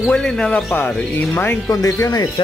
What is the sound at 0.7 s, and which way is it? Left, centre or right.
Speech, left.